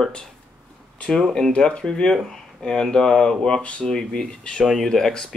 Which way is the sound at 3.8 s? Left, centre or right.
Centre.